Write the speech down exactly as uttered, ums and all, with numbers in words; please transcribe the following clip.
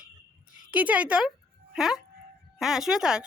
কি চাই তোর? হ্যাঁ হ্যাঁ, শুয়ে থাক।